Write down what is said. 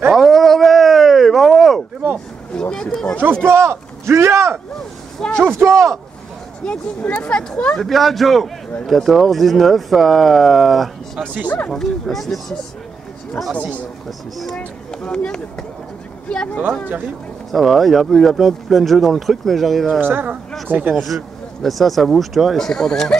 Bravo Lomé, bravo. C'est bon. Chauffe-toi, Julien. Chauffe-toi. Il y a 19 à 3. C'est bien, Joe. 14, 19 à 6. À 6. À 6. À 6. Ça va, tu arrives? Ça va, il y a plein, plein de jeux dans le truc, mais j'arrive à... Serre, hein. Je compense. Mais ça bouge, tu vois, et c'est pas droit.